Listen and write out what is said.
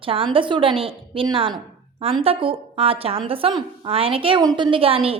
ఛాందసుడని విన్నాను. అంతకు ఆ ఛాందసం ఆయనకే ఉంటుంది గాని.